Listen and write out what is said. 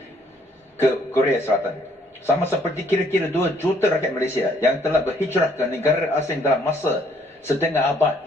Ke Korea Selatan. Sama seperti kira-kira 2 juta rakyat Malaysia yang telah berhijrah ke negara asing dalam masa setengah abad.